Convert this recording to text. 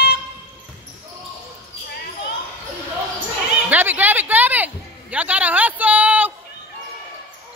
Grab it, grab it, grab it. Y'all gotta hustle.